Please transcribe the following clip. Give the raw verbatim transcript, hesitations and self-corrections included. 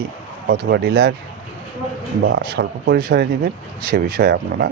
অথবা ডিলার বা স্বল্প পরিসরে নেবেন, সে বিষয়ে আপনারা।